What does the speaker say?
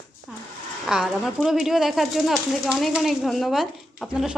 আর আমার পুরো ভিডিও দেখার জন্য আপনাদেরকে অনেক অনেক ধন্যবাদ। আপনারা।